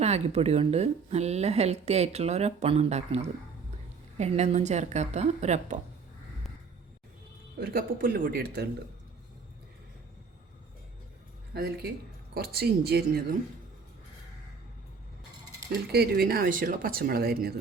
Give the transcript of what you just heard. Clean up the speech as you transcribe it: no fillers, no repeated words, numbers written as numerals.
റാഗിപ്പൊടി കൊണ്ട് നല്ല ഹെൽത്തി ആയിട്ടുള്ള ഒരപ്പമാണ് ഉണ്ടാക്കുന്നത്. എണ്ണയൊന്നും ചേർക്കാത്ത ഒരപ്പം. ഒരു കപ്പ് പുല്ലുപൊടി എടുത്തിട്ടുണ്ട്. അതിലേക്ക് കുറച്ച് ഇഞ്ചി അരിഞ്ഞതും ഇതിലേക്ക് എരിവിന് ആവശ്യമുള്ള പച്ചമുളക് അരിഞ്ഞതും.